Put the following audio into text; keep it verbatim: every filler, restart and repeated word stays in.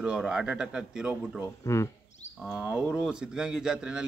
ಅವರು heart attack ಆಗಿ ತೀರೋಗ್ಬಿಟ್ರು. ಹ್ಞೂ. ಅವರು ಸಿದ್ಧಗಂಗೆ ಜಾತ್ರೆನಲ್ಲಿ.